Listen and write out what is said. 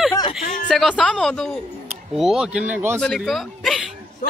Você gostou, amor, do... Oh, aquele negócio do licor? Ali.